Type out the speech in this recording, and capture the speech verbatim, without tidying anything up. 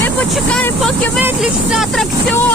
Ми почекаємо, поки виключиться атракціон.